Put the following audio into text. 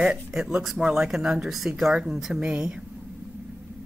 It looks more like an undersea garden to me.